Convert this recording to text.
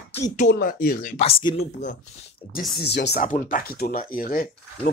Kite w nan erè, paske nou pran desizyon sa pou n pa kite w nan erè. Nou.